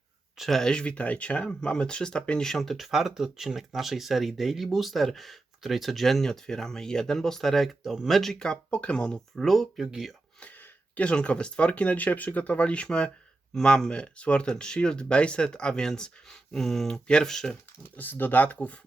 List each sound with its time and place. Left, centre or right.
0.3 s a sound: centre
0.6 s speech: centre
2.5 s speech: centre
8.4 s speech: centre
10.9 s speech: centre
17.9 s speech: left